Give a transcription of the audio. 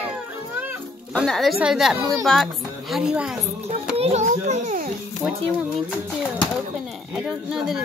On the other side of that blue box, how do you ask? Please open it. What do you want me to do? Open it. I don't know that.